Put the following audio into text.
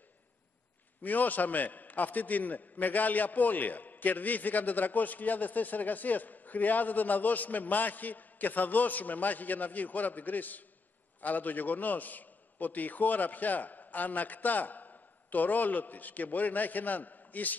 Μειώσαμε αυτή την μεγάλη απώλεια. Κερδίθηκαν 400.000 θέσεις εργασίας. Χρειάζεται να δώσουμε μάχη και θα δώσουμε μάχη για να βγει η χώρα από την κρίση. Αλλά το γεγονός ότι η χώρα πια ανακτά το ρόλο της και μπορεί να έχει έναν ισχυρό